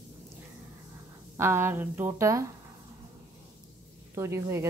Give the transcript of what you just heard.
আর ডোটা তৈরি হয়ে গেছে।